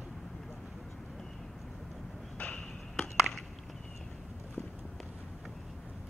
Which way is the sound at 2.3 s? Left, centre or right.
Left.